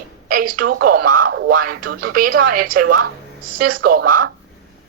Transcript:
X2, y2 သူပေးထားတဲ့ချက်က6,